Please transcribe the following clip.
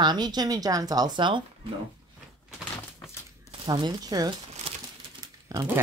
Tommy Jimmy John's also? No. Tell me the truth. Okay.